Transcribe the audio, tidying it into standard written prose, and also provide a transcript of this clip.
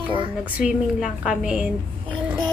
Nag-swimming lang kami and